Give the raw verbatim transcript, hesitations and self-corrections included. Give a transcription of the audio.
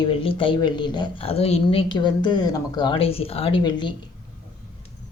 வெள்ளி, தை வெள்ளியில். அதுவும் இன்றைக்கி வந்து நமக்கு ஆடி ஆடி வெள்ளி.